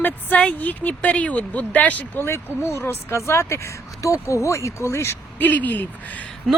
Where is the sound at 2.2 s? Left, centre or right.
Left.